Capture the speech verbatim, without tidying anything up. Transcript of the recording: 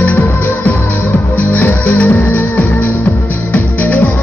(no speech)